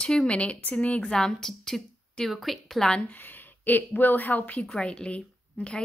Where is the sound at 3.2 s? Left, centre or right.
Left.